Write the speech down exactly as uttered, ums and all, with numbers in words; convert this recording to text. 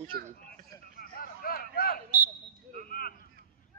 Лучше.